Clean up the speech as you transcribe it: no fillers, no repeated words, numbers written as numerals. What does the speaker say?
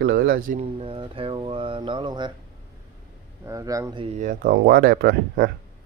Cái lưỡi là zin theo nó luôn ha. Răng thì còn quá đẹp rồi ha.